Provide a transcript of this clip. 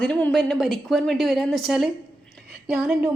അതിനു മുമ്പ് എന്നെ ഭരിക്കുവാൻ വേണ്ടി വരാമെന്ന് വെച്ചാൽ ഞാൻ എന്റെ.